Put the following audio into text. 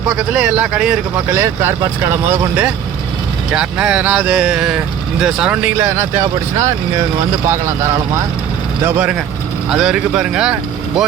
பக்கத்தில் எல்லா கடையும் இருக்குது மக்களே. ஸ்பேர் பார்ட்ஸ் கடை முத கொண்டு. யாருன்னா எதனா அது இந்த சரௌண்டிங்கில் எதனா தேவைப்பட்டுச்சுன்னா நீங்கள் இங்கே வந்து பார்க்கலாம் தாராளமாக. இதோ பாருங்கள், அது இருக்குது பாருங்கள்.